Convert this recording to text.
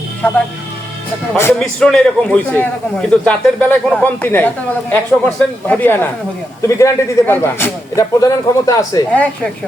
সাদা জাতের। হয়তো মিশ্রণ এরকম হয়েছে, এরকম হয়েছে। কিন্তু জাতের বেলায় কোনো কমতি নাই। জাতের বেলায় কোনো 100% হরিয়ানা। 100% হরিয়ানা। তুমি গ্যারান্টি দিতে পারবা? দিতে পারবো। এটা প্রজনন ক্ষমতা আছে? 100 100।